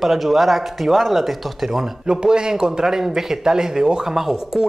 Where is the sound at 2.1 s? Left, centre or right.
Right.